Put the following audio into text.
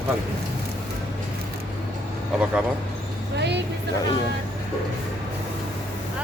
Han. Apa kabar? Baik, Mr. Ya, ini. Han.